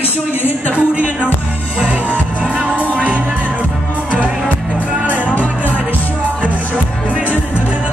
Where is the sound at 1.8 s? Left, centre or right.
Right.